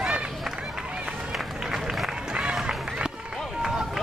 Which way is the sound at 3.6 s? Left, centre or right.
Centre.